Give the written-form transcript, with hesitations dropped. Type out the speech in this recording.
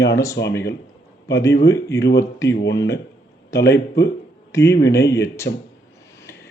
சுவாமிகள். பதிவு 21. தலைப்பு தீவினை எச்சம்.